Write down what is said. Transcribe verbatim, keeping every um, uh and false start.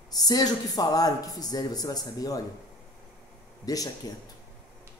Seja o que falarem, o que fizerem, você vai saber, olha, deixa quieto.